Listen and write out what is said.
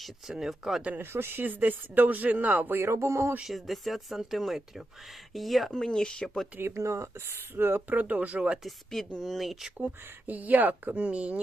Це не в кадр, що 60, довжина виробу мого 60 см. Мені ще потрібно продовжувати спідничку як мінімум.